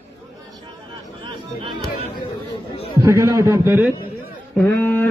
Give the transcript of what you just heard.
Second out of the ring.